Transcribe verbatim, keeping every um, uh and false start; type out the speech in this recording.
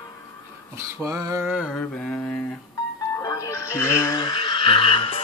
I'm swerving. Yeah, yeah.